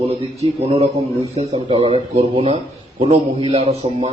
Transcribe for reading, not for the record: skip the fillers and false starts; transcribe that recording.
বলে দিচ্ছি, কোনো রকম নুইসেন্স আমি টলারেট করব না। কোনো মহিলার অসম্মান।